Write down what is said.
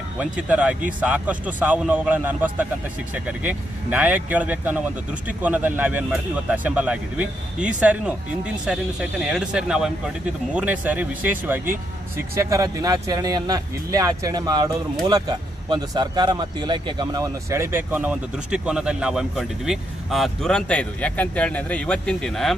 ವಂಚಿತರಾಗಿ ಸಾಕಷ್ಟು ಸಾವು ನೋವುಗಳನ್ನು ಅನುಭವಿಸ್ತಕ್ಕಂಥ ಶಿಕ್ಷಕರಿಗೆ ನ್ಯಾಯ ಕೇಳಬೇಕನ್ನೋ ಒಂದು ದೃಷ್ಟಿಕೋನದಲ್ಲಿ ನಾವೇನು ಮಾಡಿದ್ವಿ, ಇವತ್ತು ಅಸೆಂಬಲ್ ಆಗಿದ್ವಿ. ಈ ಸಾರಿನೂ ಹಿಂದಿನ ಸಾರಿನೂ ಸಹಿತ ಎರಡು ಸಾರಿ ನಾವು ಹಮ್ಮಿಕೊಂಡಿದ್ದು, ಇದು ಮೂರನೇ ಸಾರಿ ವಿಶೇಷವಾಗಿ ಶಿಕ್ಷಕರ ದಿನಾಚರಣೆಯನ್ನ ಇಲ್ಲೇ ಆಚರಣೆ ಮಾಡೋದ್ರ ಮೂಲಕ ಒಂದು ಸರ್ಕಾರ ಮತ್ತು ಇಲಾಖೆ ಗಮನವನ್ನು ಸೆಳೆಬೇಕು ಅನ್ನೋ ಒಂದು ದೃಷ್ಟಿಕೋನದಲ್ಲಿ ನಾವು ಹಮ್ಮಿಕೊಂಡಿದ್ವಿ. ದುರಂತ ಇದು. ಯಾಕಂತ ಹೇಳಿದ್ರೆ ಇವತ್ತಿನ ದಿನ.